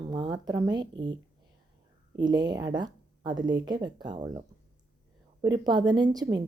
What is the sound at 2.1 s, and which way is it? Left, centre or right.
A woman's voice, centre.